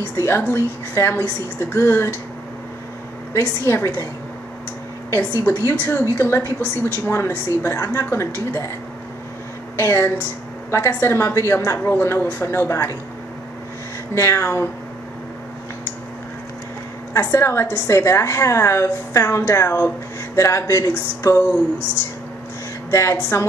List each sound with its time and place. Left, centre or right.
0.0 s a woman's voice: left
3.3 s a woman's voice: left
5.7 s a woman's voice: left
9.8 s a woman's voice: left
14.1 s a woman's voice: left
17.1 s a woman's voice: left
22.8 s speech: left